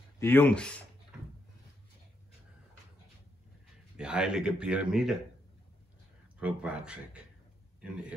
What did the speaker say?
Die Jungs. Die heilige Pyramide. Kropatschek in